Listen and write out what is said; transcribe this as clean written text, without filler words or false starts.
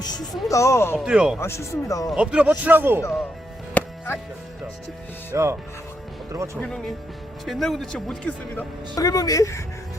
싫습니다. 엎드려. 아, 싫습니다. 엎드려 뻗치라고. 싫습니다. 야, 엎드려 뻗쳐. 박일병님, 저 옛날 군대 진짜 못 있겠습니다. 박일병님.